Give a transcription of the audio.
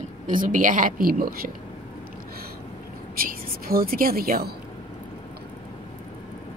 This will be a happy emotion. Jesus, pull it together, yo.